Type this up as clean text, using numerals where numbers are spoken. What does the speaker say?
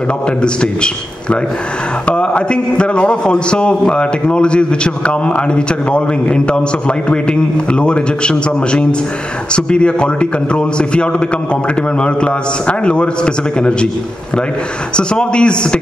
Adopt at this stage, right? I think there are a lot of also technologies which have come and which are evolving in terms of lightweighting, lower rejections on machines, superior quality controls if you have to become competitive and world class, and lower specific energy, right? So some of these